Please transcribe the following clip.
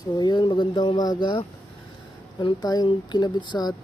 So yun, magandang umaga. Meron tayong kinabit sa